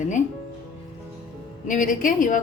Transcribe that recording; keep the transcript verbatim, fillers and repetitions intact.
ನೀವು ಇದಕ್ಕೆ ಇವಾಗ.